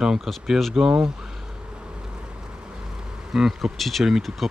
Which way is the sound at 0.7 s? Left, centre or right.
Centre.